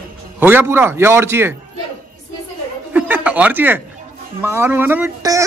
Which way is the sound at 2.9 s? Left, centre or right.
Centre.